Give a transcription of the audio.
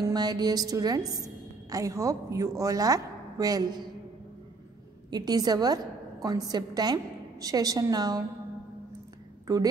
My dear students. I hope you all are well. It is our concept time session now. Today